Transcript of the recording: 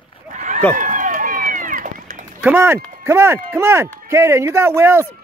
Go. Come on, come on, come on. Caden, you got wheels.